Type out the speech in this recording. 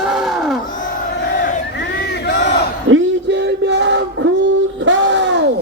이재명 구속!